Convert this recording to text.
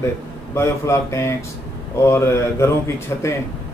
Biofloc tanks और घरों की छतें।